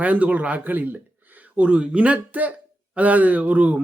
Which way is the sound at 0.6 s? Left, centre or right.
Right.